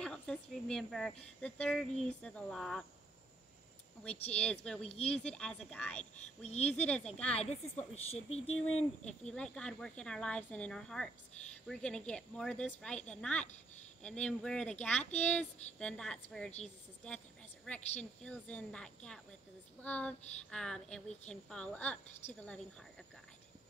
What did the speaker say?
Helps us remember the third use of the law, which is where we use it as a guide. We use it as a guide. This is what we should be doing. If we let God work in our lives and in our hearts, we're going to get more of this right than not. And then where the gap is, then that's where Jesus' death and resurrection fills in that gap with his love, and we can fall up to the loving heart of God.